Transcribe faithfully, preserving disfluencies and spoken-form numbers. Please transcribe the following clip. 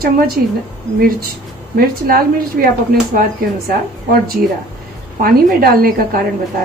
चम्मच ही मिर्च मिर्च लाल मिर्च भी आप अपने स्वाद के अनुसार, और जीरा। पानी में डालने का कारण बता।